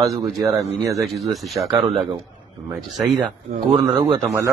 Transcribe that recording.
وکړو چې یاره امینیه ځه چې ځو داسې چکر ولګو. ما چې صحیح ده، کور نه راووتم.